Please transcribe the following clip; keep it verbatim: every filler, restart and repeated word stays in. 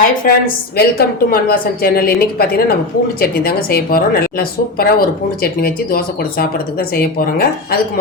Hi friends, welcome to Manvasam channel. இன்றைக்கி பார்த்தீங்கன்னா நம்ம பூண்டு சட்னி தாங்க செய்ய போகிறோம். நல்லா சூப்பராக ஒரு பூண்டு சட்னி வச்சு தோசை கூட சாப்பிட்றதுக்கு தான் செய்ய போகிறோங்க. அதுக்கு.